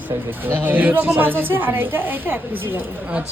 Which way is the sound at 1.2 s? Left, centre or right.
Right.